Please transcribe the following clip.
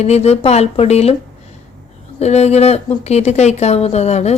ഇനി ഇത് പാൽപ്പൊടിയിലും ഇങ്ങനെ മുക്കിയിട്ട് കഴിക്കാവുന്നതാണ്.